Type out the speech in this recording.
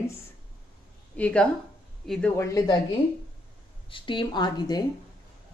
ಈಗ ಇದು ಒಳ್ಳೆಯದಾಗಿ ಸ್ಟೀಮ್ ಆಗಿದೆ.